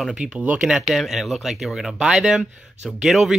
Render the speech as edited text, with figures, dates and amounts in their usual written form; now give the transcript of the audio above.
Of people looking at them, and it looked like they were gonna buy them. So get over